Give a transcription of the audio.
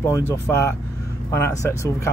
Blinds off that. I had to set all the